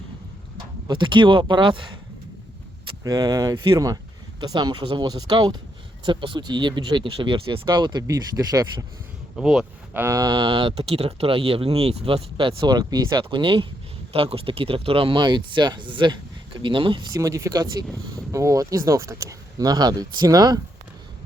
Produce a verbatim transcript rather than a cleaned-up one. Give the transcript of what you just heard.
Отакий о апарат. Е, фірма та сама, що завозить Скаут. Це, по суті, є бюджетніша версія Скаута, більш дешевша. Вот. А, такі трактора є в лінійці двадцять п'ять, сорок, п'ятдесят коней. Також такі трактора маються з кабінами, всі модифікації. Вот. І знову ж таки, нагадую, ціна.